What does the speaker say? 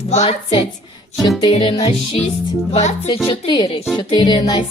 20. 4 на 6 – 24. 4 на